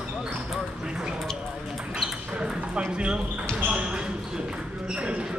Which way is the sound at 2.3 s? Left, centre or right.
Right.